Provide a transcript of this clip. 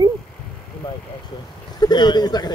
He might, actually. He's not gonna.